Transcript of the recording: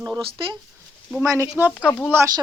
Рости. Бо в мене кнопка була ще.